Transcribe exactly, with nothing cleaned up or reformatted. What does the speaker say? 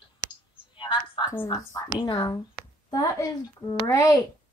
So yeah, that's, that's, that's my 'Cause, you makeup. know. That is great.